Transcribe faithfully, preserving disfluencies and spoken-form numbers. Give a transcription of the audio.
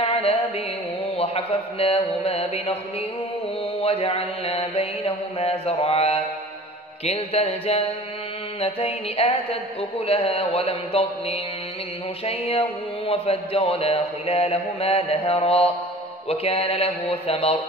أعناب وحففناهما بنخل وجعلنا بينهما زرعا. كلتا الجنتين آتت أكلها ولم تظلم منه شيئا وفجرنا خلالهما نهرا. وكان له ثمر.